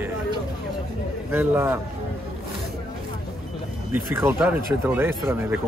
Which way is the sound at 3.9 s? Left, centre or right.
Centre.